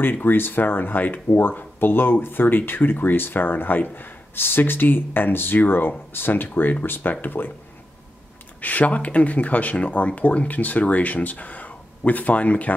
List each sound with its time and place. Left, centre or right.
0.0 s speech: left
8.5 s speech: left